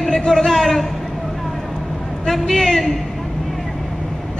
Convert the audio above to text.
Recordar también.